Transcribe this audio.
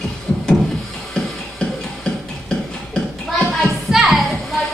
Like I said, like